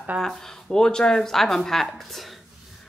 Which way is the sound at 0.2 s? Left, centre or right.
Centre.